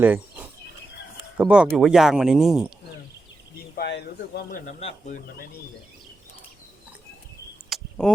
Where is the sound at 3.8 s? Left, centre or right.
Left.